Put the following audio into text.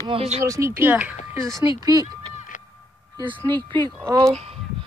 Here's a little sneak peek. Yeah, here's a sneak peek. Here's a sneak peek. Oh.